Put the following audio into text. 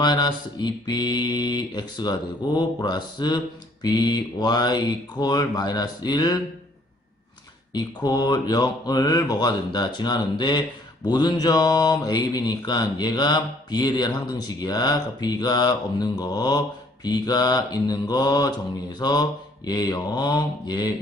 마이너스 2bx가 되고 플러스 by equal 마이너스 1 equal 0을 뭐가 된다? 지나는데 모든 점 AB니까 얘가 B에 대한 항등식이야. 그러니까 B가 없는 거, B가 있는 거 정리해서 얘 0, 얘.